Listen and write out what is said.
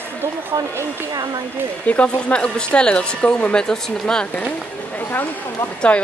Verdomme gewoon één keer aan mijn deur. Je kan volgens mij ook bestellen dat ze komen met dat ze het maken, hè? Ja, ik hou niet van wachten. Betaal je.